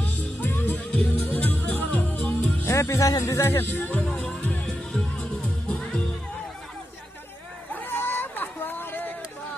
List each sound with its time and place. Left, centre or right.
0.5 s music: left
2.7 s music: left
3.1 s speech: left
3.5 s speech: left
4.1 s music: left
4.9 s music: centre
7.7 s a sound: left